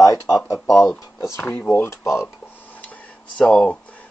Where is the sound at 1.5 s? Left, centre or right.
Left.